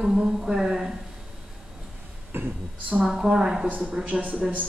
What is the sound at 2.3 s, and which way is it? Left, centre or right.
Speech, right.